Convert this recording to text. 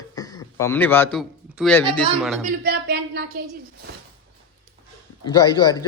અમની વાત, તું એ વિદેશી માણસ. પેલું પેલા પેન્ટ નાખી છે. જો આઈ, જો.